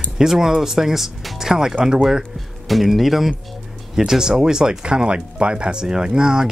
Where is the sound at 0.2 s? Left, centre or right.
Centre.